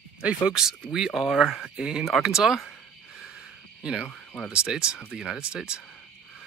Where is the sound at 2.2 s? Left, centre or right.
Centre.